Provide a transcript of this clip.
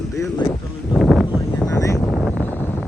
Liito, liito, liito, ña nani.